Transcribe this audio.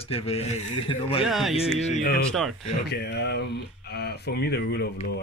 Have a normal Yeah, you can start. Yeah. Okay. For me, the rule of law.